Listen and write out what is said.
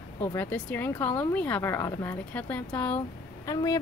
Over at the steering column, we have our automatic headlamp dial, and we have